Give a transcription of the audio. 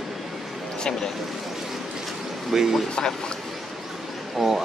Xem ở đây. B O.